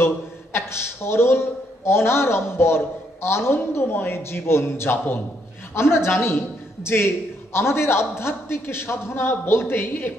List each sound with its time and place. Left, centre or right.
0.0 s a man's voice: left